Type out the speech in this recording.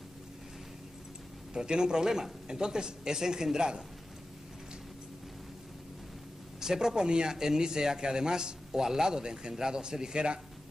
Pero tiene un problema. Entonces es engendrado. Se proponía en Nicea que además, o al lado de engendrado, se dijera